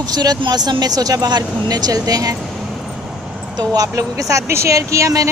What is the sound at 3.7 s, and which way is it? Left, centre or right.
Speech, right.